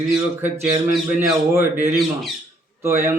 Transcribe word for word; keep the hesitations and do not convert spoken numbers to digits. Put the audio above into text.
બીજી વખત ચેરમેન બન્યા હોય ડેરીમાં તો એમ.